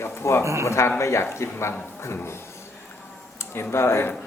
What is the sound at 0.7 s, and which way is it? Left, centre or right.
A man's voice, left.